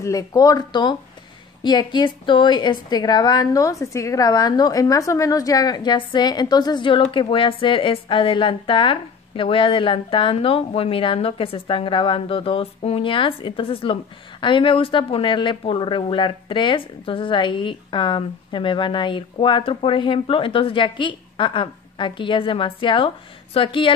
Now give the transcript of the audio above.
Le corto. Y aquí estoy grabando, se sigue grabando. Y más o menos ya sé. Entonces yo lo que voy a hacer es adelantar. Le voy adelantando, voy mirando que se están grabando dos uñas. Entonces a mí me gusta ponerle por lo regular tres. Entonces ahí se me van a ir cuatro, por ejemplo. Entonces ya aquí, aquí ya es demasiado. So aquí ya